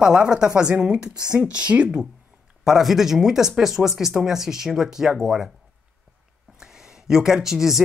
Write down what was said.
Palavra está fazendo muito sentido para a vida de muitas pessoas que estão me assistindo aqui agora. E eu quero te dizer